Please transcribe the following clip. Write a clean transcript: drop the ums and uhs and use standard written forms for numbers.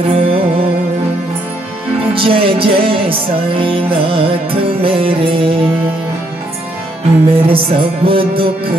जय जय साईनाथ मेरे, मेरे सब दुख।